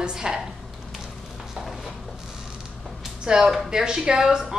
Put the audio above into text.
This head. So there she goes.